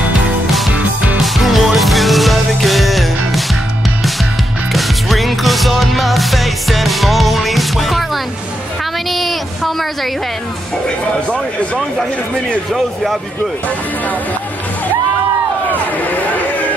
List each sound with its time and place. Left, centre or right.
1.2 s music: centre
4.7 s music: centre
9.1 s child singing: centre
11.2 s a sound: left
12.7 s speech: centre